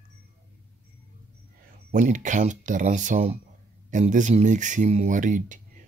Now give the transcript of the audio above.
When it comes to the ransom, and this makes him worried.